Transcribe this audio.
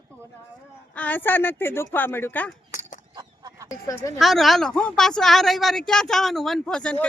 આ અચાનકથી દુખવા મળ્યું કા? સારું હાલો, હું પાછું આ રવિવારે ક્યાં જવાનું? વન ભોજન.